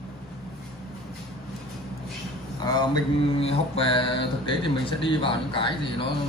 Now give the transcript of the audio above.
Mình học về thực tế thì mình sẽ đi vào những cái gì nó.